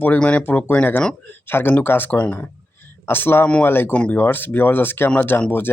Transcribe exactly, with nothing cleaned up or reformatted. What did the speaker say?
পরিমাণে প্রয়োগ করি না কেন, সার কিন্তু কাজ করে না। আসসালামু আলাইকুম ভিউয়ার্স। ভিউয়ার্স, আজকে আমরা জানবো যে।